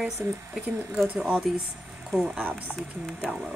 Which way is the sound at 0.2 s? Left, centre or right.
Right.